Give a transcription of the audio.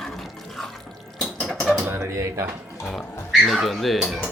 நல்லா ரெடி ஆகிட்டா. ஆமாம், இன்றைக்கி வந்து.